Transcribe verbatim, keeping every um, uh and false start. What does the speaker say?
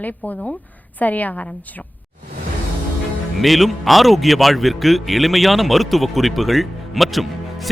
போதும், சரியாக ஆரம்பிச்சிடும். மேலும் ஆரோக்கிய வாழ்விற்கு எளிமையான மருத்துவ குறிப்புகள் மற்றும்.